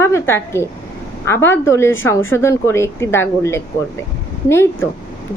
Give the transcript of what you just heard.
তাকে আবার দলিল সংশোধন করে একটি দাগ উল্লেখ করবে? নেই তো।